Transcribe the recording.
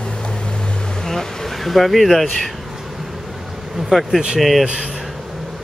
No, chyba widać. No, faktycznie jest.